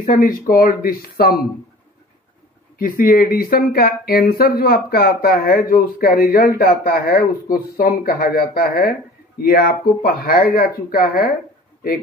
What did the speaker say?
Is called the sum. किसी addition का answer जो आपका आता है, जो उसका रिजल्ट आता है, उसको सम कहा जाता है। ये आपको पढ़ाया जा चुका है। एक।